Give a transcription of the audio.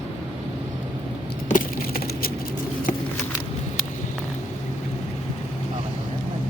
Okay.